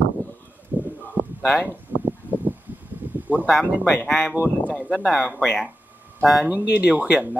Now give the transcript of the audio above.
Đấy, 48 đến 72V chạy rất là khỏe. Những cái điều khiển.